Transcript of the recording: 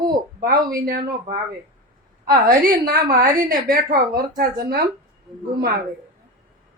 ભાવ વિનાનો ભાવે. આ હરિ નામ હારીને બેઠો વર્થા જન્મ ગુમાવે.